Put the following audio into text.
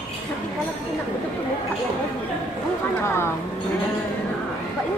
Tapi kalau kita nak betul-betul make up yang heavy, ni banyak. Sebab ini.